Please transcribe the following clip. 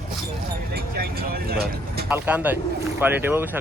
बरं, लाल कांदा आहे, क्वालिटी बघू शकता.